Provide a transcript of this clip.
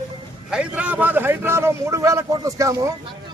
హైదరాబాద్ హైడ్రాలో 3,000 కోట్ల స్కాము.